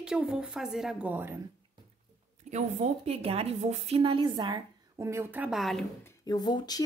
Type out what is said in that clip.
O que eu vou fazer agora? Eu vou pegar e vou finalizar o meu trabalho. Eu vou tirar.